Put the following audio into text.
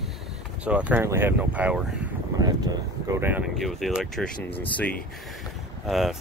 So I currently have no power. I'm gonna have to go down and get with the electricians and see if